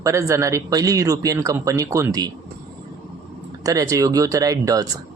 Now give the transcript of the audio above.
परत जाणारी पहिली युरोपियन कंपनी कोणती? तर याचे योग्य उत्तर आहे डच.